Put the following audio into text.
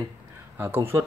Công suất.